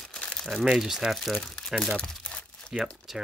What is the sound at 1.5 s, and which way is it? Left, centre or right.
Speech, centre.